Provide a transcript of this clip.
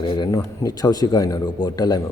တယ်နော်268ကနေတော့ပေါ်တက်လိုက်မယ်။